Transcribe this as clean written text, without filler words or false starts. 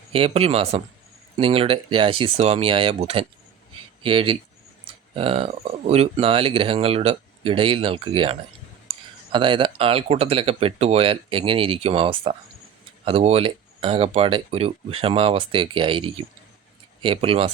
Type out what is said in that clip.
April മാസം നിങ്ങളുടെ രാശിസ്വാമിയായ ബുധൻ 7-ൽ ഒരു 4 ഗ്രഹങ്ങളുടെ ഇടയിൽ നിൽക്കുകയാണ്. അതായത് ആൾക്കൂട്ടത്തിലൊക്കെ പെട്ടുപോയാൽ എങ്ങനെയിരിക്കും അവസ്ഥ, അതുപോലെ ആകപ്പാടെ ഒരു വിഷമാവസ്ഥയൊക്കെ ആയിരിക്കും ഏപ്രിൽ മാസം.